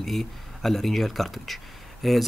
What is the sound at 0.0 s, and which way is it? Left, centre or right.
A man's voice, centre.